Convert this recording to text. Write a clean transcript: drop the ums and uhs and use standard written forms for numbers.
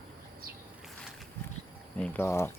นี่ก็